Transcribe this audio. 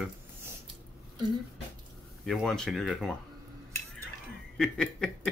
Mm-hmm. You have one chin, you're good. Come on.